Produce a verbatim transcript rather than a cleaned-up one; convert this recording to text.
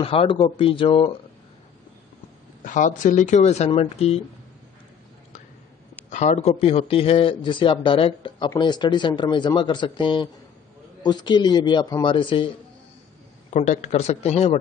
Hard copy जो हाथ से लिखे हुए असाइनमेंट की हार्ड कॉपी होती है जिसे आप डायरेक्ट अपने स्टडी सेंटर में जमा कर सकते हैं, उसके लिए भी आप हमारे से कांटेक्ट कर सकते हैं।